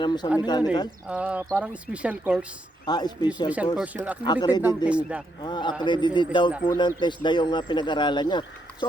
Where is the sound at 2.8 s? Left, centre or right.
Centre.